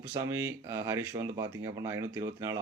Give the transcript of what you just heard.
குப்புசாமி ஹரிஷ் வந்து பார்த்தீங்க அப்படின்னா 524.